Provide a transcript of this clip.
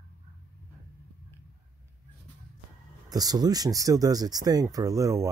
The solution still does its thing for a little while.